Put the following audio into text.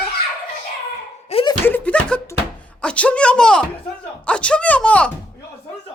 Elif, Elif, bir dakika dur. Açılmıyor mu? Açsanıza. Açılmıyor mu? Ya açsanıza.